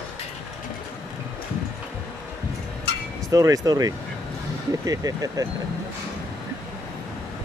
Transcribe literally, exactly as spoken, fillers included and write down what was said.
Story, story.